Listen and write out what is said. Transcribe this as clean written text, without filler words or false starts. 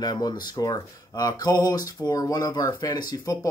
9-1 The Score. Co-host for one of our fantasy football.